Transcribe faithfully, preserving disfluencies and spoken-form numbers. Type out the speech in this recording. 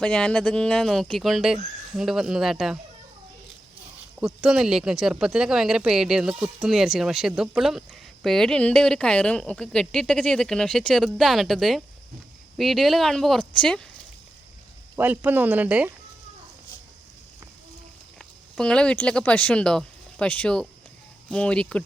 അപ്പോൾ ഞാനതിങ്ങനെ നോക്കിക്കൊണ്ട് ഇങ്ങോട്ട് വന്നതാട്ടാ. കുത്തൊന്നുമില്ലേക്കും. ചെറുപ്പത്തിലൊക്കെ ഭയങ്കര പേടിയായിരുന്നു, കുത്തുന്ന് വിചാരിച്ചിരിക്കണം. പക്ഷേ ഇതിപ്പോഴും പേടിയുണ്ട്. ഒരു കയറും ഒക്കെ കെട്ടിയിട്ടൊക്കെ ചെയ്തിരിക്കണം. പക്ഷെ ചെറുതാണ് കേട്ടത്. വീഡിയോയിൽ കാണുമ്പോൾ കുറച്ച് വലിപ്പം തോന്നുന്നുണ്ട്. അപ്പം നിങ്ങളെ വീട്ടിലൊക്കെ പശു ഉണ്ടോ? പശു, മൂരിക്കുട്ടി.